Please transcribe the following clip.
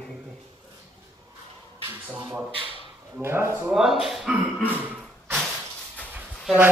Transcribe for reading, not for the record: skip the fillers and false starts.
Gypsum board ania chuan. Helai.